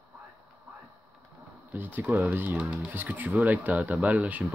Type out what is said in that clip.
Vas-y, tu sais quoi, vas-y, fais ce que tu veux là avec ta balle, là, je sais même pas.